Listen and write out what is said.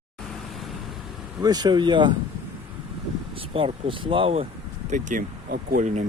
Вийшов я з парку Слави таким окольним.